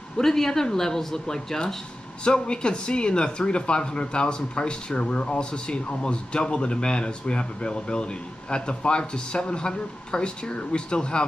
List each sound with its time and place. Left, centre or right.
0.2 s speech: centre